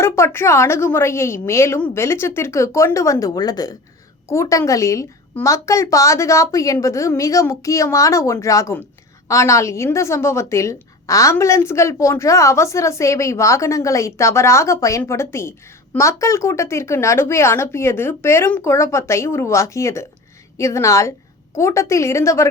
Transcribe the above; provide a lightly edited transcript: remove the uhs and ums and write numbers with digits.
பொறுப்பற்ற அணுகுமுறையை மேலும் வெளிச்சத்திற்கு கொண்டு வந்து உள்ளது. கூட்டங்களில் மக்கள் பாதுகாப்பு என்பது மிக முக்கியமான ஒன்றாகும். ஆனால் இந்த சம்பவத்தில் ஆம்புலன்ஸ்கள் போன்ற அவசர சேவை வாகனங்களை தவறாக பயன்படுத்தி மக்கள் கூட்டத்திற்கு நடுவே அனுப்பியது பெரும் குழப்பத்தை உருவாக்கியது. இதனால் கூட்டத்தில் இருந்தவர்கள்.